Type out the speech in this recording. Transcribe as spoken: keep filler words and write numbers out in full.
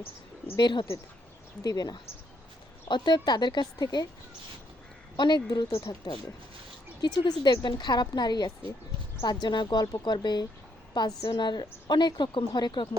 বের হতে দিবে না। অতএব তাদের কাছ থেকে অনেক দূরত্ব থাকতে হবে। কিছু কিছু দেখবেন খারাপ নারী আছে, পাঁচজনার গল্প করবে, পাঁচজনার অনেক রকম হরেক রকম।